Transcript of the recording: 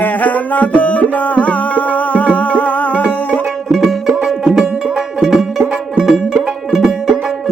না গো না।